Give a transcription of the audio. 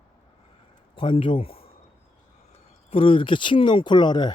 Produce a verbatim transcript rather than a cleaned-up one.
관종. 그리고 이렇게 칡넝쿨 아래.